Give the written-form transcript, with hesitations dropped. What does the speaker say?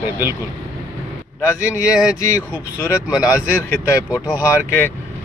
बिल्कुल। नाज़रीन, ये हैं जी खूबसूरत मनाजिर ख़ित्ता पोठोहार के।